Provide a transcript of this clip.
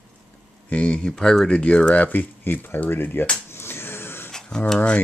He pirated you, Rappy. He pirated you. All right.